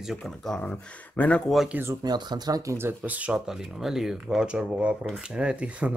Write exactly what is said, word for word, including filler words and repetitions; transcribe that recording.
Վիդեո կնկարանեմ։ Մենակ ուղղակի զուտ մի հատ խնդրանք, ինձ այդպես շատ է լինում, էլի վաճառվող ապրանքները, էդի։